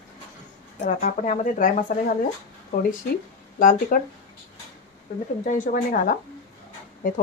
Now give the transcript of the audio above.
तर आता आपण यामध्ये ड्राय मसाले घालूया. थोडीशी लाल तिखट तुम्ही तुमच्या हिशोबाने घाला. हे.